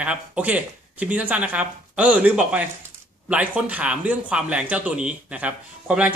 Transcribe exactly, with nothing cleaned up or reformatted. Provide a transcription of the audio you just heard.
นะครับ โอเค คลิปนี้สั้นๆนะครับ เออ ลืมบอกไป หลายคนถามเรื่องความแรงเจ้าตัวนี้นะครับ ความแรง